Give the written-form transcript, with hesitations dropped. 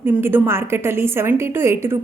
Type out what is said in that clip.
ನಿಮಗಿದು ಮಾರ್ಕೆಟಲ್ಲಿ 70 to 80.